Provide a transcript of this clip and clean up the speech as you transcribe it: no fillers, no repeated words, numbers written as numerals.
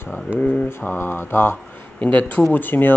차를 사다. 인데 to 붙이면.